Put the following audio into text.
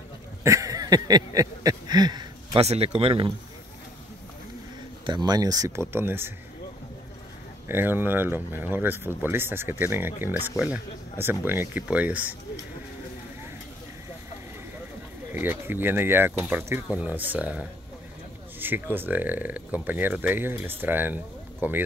Fácil de comer, mi amor. Tamaño cipotón ese. Es uno de los mejores futbolistas que tienen aquí en la escuela. Hacen buen equipo ellos. Y aquí viene ya a compartir con los chicos de compañeros de ellos y les traen comida.